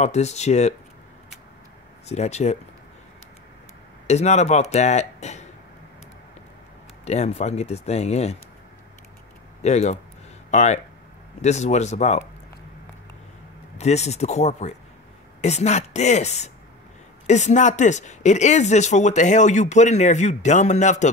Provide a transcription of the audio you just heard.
This chip. See that chip? It's not about that. Damn, if I can get this thing in. There you go. All right. This is what it's about. This is the corporate. It's not this. It's not this. It is this for what the hell you put in there if you dumb enough to